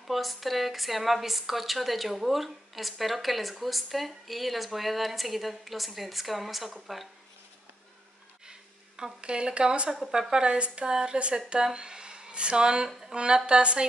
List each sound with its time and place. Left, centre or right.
0.0 s a woman's voice: centre
8.5 s speech: centre
9.8 s a woman's voice: centre
10.1 s speech: centre